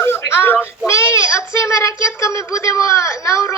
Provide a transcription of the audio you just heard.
А ми оцими ракетками будемо на